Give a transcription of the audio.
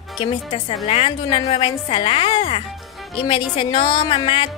¿Qué me estás hablando? Una nueva ensalada. Y me dice, no, mamá,